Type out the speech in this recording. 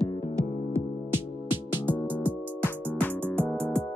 (no speech)